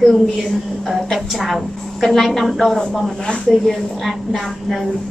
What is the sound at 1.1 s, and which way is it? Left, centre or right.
A woman's voice, centre.